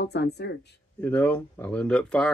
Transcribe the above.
On search. You know, I'll end up firing.